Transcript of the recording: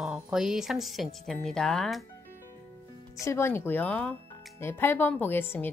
거의 30cm 됩니다. 7번이고요. 네, 8번 보겠습니다.